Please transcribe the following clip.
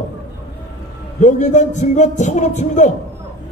여기에 대한 증거 차고 넘칩니다.